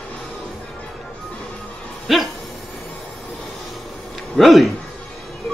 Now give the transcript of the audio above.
Really?